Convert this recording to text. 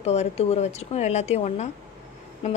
இப்போ வறுத்து ஊற வச்சுருக்கோம். எல்லாத்தையும் ஒன்றா நம்ம.